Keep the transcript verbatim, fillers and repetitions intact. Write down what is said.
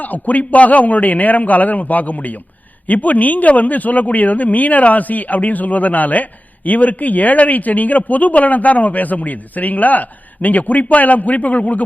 குறிப்பாக அவங்களுடைய நேரம் காலத்தை நம்ம பார்க்க முடியும். இப்போ நீங்க வந்து சொல்லக்கூடியது வந்து மீன ராசி அப்படின்னு சொல்வதனால இவருக்கு ஏழரை சனிங்கிற பொது பலனை தான் நம்ம பேச முடியுது, சரிங்களா? நீங்க குறிப்பா எல்லாம் குறிப்புகள் கொடுக்க.